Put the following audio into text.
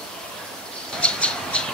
(no speech)